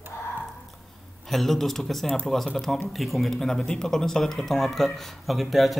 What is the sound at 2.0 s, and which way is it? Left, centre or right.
Speech, centre.